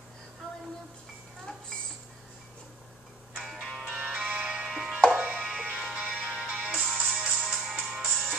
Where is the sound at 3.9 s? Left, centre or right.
Right.